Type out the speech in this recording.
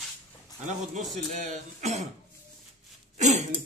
هناخد نص.